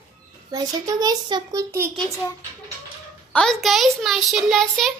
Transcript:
वैसे तो गाइस सब कुछ ठीक ही है। और गाइस माशाल्लाह से।